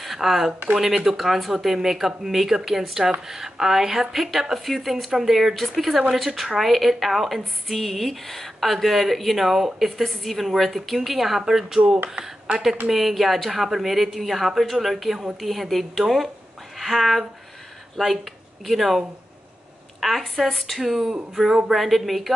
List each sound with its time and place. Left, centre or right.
0.0 s a sound: centre
0.7 s speech: centre
12.2 s speech: right
12.9 s speech: centre
20.8 s speech: centre
21.7 s speech: centre